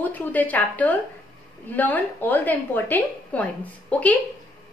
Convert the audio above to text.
Go through the chapter, learn all the important points. Okay.